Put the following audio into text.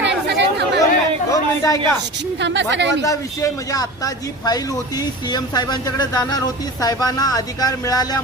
2 मिनिटं ऐका. थांबा सगळ्यांनी. महत्वाचा विषय म्हणजे आता जी फाईल होती, सीएम साहेबांच्याकडे जाणार होती, साहेबांना अधिकार मिळाल्या.